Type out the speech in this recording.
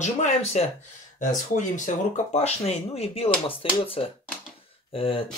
Отжимаемся, сходимся в рукопашной, ну и белым остается